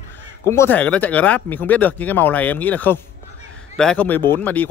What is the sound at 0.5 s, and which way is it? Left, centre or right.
Speech, centre.